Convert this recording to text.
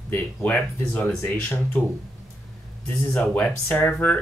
The web visualization tool. This is a web server.